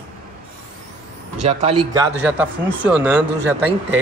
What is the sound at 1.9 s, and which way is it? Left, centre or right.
Speech, centre.